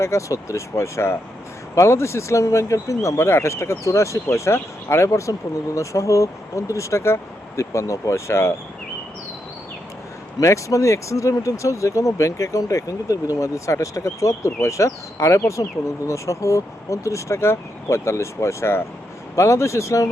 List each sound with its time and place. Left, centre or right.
0.0 s speech: left
10.4 s speech: left